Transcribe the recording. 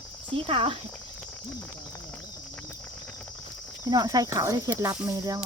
สีขาว พี่น้องใส่ขาวได้เคล็ดลับมีเรื่อง